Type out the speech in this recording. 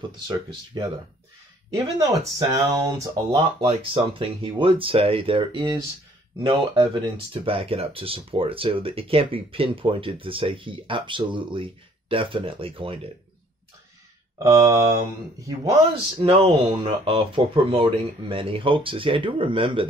Put the circus together. Even though it sounds a lot like something he would say, there is no evidence to back it up, to support it. So it can't be pinpointed to say he absolutely, definitely coined it. He was known for promoting many hoaxes. Yeah, I do remember.